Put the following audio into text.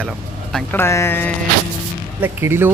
കിടിലോ.